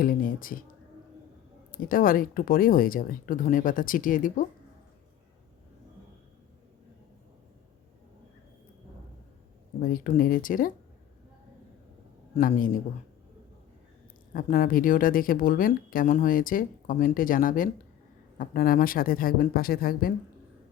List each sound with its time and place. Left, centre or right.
0.0 s speech: left
1.7 s speech: left
9.8 s speech: left
12.4 s speech: left
14.3 s speech: left